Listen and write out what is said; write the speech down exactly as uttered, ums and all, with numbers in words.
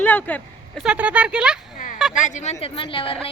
लवकर सतरा तारखेला. दाजी म्हणतात म्हणल्यावर.